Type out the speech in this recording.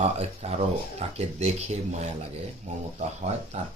কারো তাকে দেখে মায়া লাগে, মমতা হয়, তার।